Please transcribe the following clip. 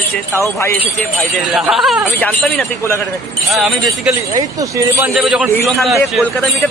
তাও ভাই এসেছে ভাইদের এলাকা। আমি জানতামই না তুই কোলাঘাটে থাকিস। হ্যাঁ, আমি বেসিক্যালি এই তো শেরে পাঞ্জাবে যখন এইখান থেকে কলকাতা মিটে।